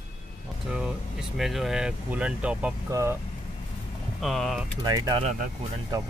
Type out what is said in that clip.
तो इसमें जो है coolant top up का लाइट आ रहा था, कूलेंट टॉप।